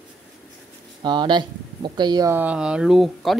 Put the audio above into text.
Đây một cây lu có.